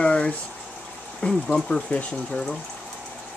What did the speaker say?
Bumper fish and turtle.